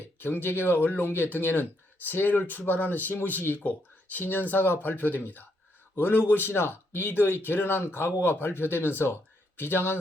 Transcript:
경제계와 언론계 등에는 새해를 출발하는 시무식이 있고 신년사가 발표됩니다. 어느 곳이나 리더의 결연한 각오가 발표되면서 비장한